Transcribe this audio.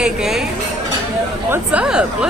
Gang, what's up?